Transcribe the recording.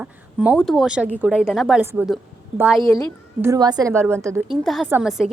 Mouth wash ಆಗಿ ಕೂಡ ಇದನ್ನು ಬಳಸ್ಬೋದು. ಬಾಯಿಯಲ್ಲಿ ದುರ್ವಾಸನೆ ಬರುವಂಥದ್ದು ಇಂತಹ ಸಮಸ್ಯೆಗೆ.